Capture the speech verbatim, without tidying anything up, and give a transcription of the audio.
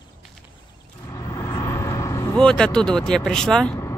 Вот оттуда вот я пришла.